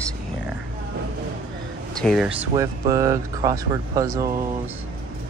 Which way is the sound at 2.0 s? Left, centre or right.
Centre.